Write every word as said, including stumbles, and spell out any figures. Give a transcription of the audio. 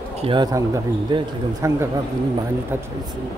지하 상가인데 지금 상가가 문이 많이 닫혀 있습니다.